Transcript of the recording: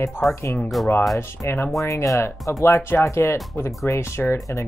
A parking garage, and I'm wearing a black jacket with a gray shirt and a